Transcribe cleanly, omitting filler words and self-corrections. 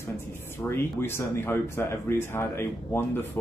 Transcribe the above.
23. We certainly hope that everybody's had a wonderful